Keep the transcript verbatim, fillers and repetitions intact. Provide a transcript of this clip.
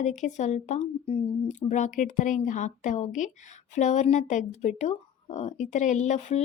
ಅದಕ್ಕೆ ಸ್ವಲ್ಪ ಬ್ರಾಕೆಟ್ ಥರ ಹಿಂಗೆ ಹಾಕ್ತಾ ಹೋಗಿ ಫ್ಲವರ್ನ ತೆಗೆದ್ಬಿಟ್ಟು ಈ ಥರ ಎಲ್ಲ ಫುಲ್.